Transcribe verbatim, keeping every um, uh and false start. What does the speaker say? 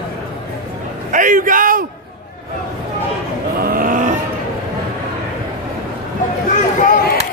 There you go! Uh.